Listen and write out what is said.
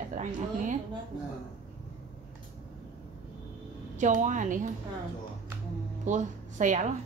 ស្ដែងអស់គ្នាជ័រអានេះព្រោះស្រាល។